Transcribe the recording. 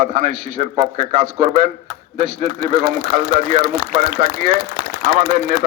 ধানের শীষের পক্ষে কাজ করবেন। দেশনেত্রী বেগম খালেদা জিয়ার মুখ পানে তাকিয়ে আমাদের নেতা।